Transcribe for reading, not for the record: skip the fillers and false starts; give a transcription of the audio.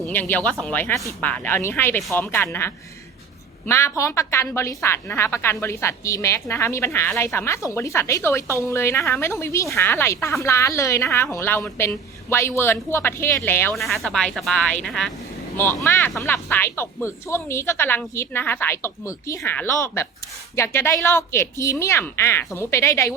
งอย่างเดียวก็ 250 บาท แล้วอันนี้ให้ไปพร้อมกันนะคะ มาพร้อมประกันบริษัทนะคะ ประกันบริษัท G-Max นะคะ มีปัญหาอะไรสามารถส่งบริษัทได้โดยตรงเลยนะคะ ไม่ต้องไปวิ่งหาอะไหล่ตามร้านเลยนะคะ ของเรามันเป็นไวเวิร์นทั่วประเทศแล้วนะคะ สบายๆนะคะ เหมาะมากสำหรับสายตกหมึกช่วงนี้ก็กำลังฮิตนะคะ สายตกหมึกที่หารอกแบบ อยากจะได้รอกเกรดพรีเมียมสมมุติไปได้ได